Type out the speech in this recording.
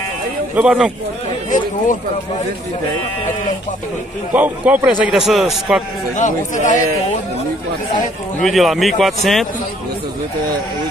Meu patrão. Qual o preço aqui dessas quatro? Mil de lá, 1.400. E essas outras é.